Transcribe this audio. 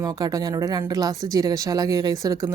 നോക്കാം കേട്ടോ. ഞാനിവിടെ 2 ഗ്ലാസ് ജീരകശാല ഗീ റൈസ് എടുക്കുന്നുണ്ട്.